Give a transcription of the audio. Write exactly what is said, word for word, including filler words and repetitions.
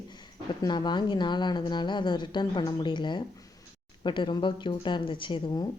But நான் வாங்கி நாளானதுனால அதை ரிட்டர்ன் பண்ண முடியல. பட் ரொம்ப க்யூட்டாக இருந்துச்சு இதுவும்.